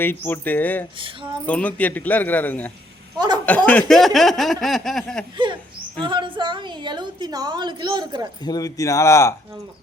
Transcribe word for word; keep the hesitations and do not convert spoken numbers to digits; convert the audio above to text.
Wait போட்டு தொண்ணூற்றி எட்டு கிலோ இருக்கிறாருங்க. அட போ. ஆடு சாமி, எழுபத்தி நாலு கிலோ இருக்கிறேன். எழுபத்தி நாலா? ஆமா.